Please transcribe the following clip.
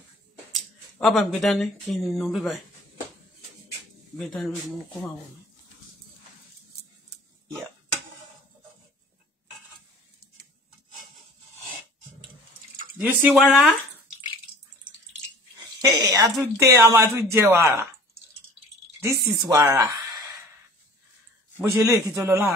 Wá bá mi gbé dání kí n nu bíbá yìí. Gbé dání bí mo kó máa wọ̀ mí. Yeah. Do you see wàrà? Hey, àtúndé a máa tún jẹ wàrà. This is wàrà. Mo ṣe lè kí tó lọ láàárọ̀.